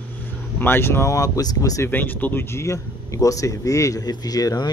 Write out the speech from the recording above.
Mas não é uma coisa que você vende todo dia, igual cerveja, refrigerante.